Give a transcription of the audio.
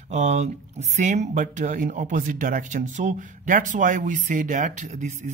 same but in opposite direction. So that's why we say that this is